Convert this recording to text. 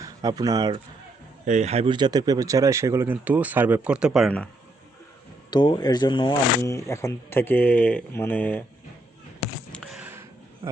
আপনার এই হাইব্রিড জাতের পেঁপের চারা সেগুলো কিন্তু সার্ভাইভ করতে পারে না। তো এর জন্য আমি এখান থেকে মানে।